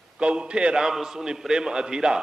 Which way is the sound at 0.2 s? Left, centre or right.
Centre.